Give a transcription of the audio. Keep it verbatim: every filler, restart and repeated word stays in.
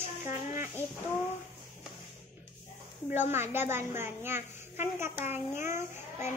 Karena itu belum ada bahan-bahannya. Kan katanya bahan.